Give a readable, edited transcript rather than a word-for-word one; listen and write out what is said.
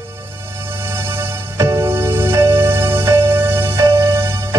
(no speech)